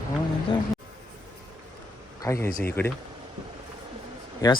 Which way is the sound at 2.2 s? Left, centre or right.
Centre.